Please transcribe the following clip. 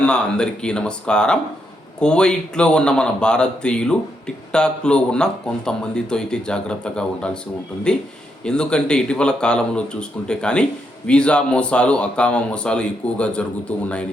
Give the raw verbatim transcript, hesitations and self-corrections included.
అందరికీ నమస్కారం. కువైట్లో ఉన్న మన భారతీయులు టిక్ టాక్లో ఉన్న కొంతమందితో అయితే జాగ్రత్తగా ఉండాల్సి ఉంటుంది. ఎందుకంటే ఇటీవల కాలంలో చూసుకుంటే కానీ వీసా మోసాలు, అకామా మోసాలు ఎక్కువగా జరుగుతూ ఉన్నాయని.